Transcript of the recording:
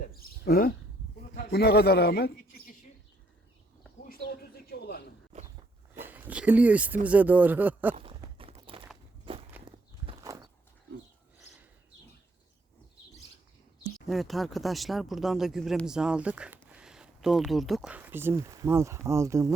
Hı? Bu ne kadar Ahmet? İki kişi. Bu işte 32 olanı. Geliyor üstümüze doğru. Evet arkadaşlar, buradan da gübremizi aldık. Doldurduk. Bizim mal aldığımız.